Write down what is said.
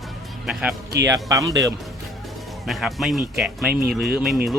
นะครับ เกียร์ปั๊มเดิม นะครับ ไม่มีแกะไม่มีรื้อไม่มี